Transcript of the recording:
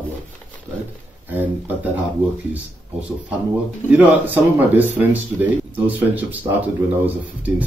Work, right? But that hard work is also fun work. You know, some of my best friends today, those friendships started when I was a 15,